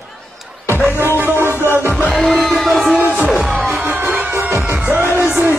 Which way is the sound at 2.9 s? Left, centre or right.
Right.